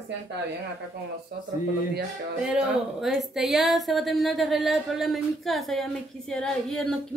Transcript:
Se sienta bien acá con nosotros por los días que va a estar. Pero ya se va a terminar de arreglar el problema en mi casa, ya me quisiera ir, no.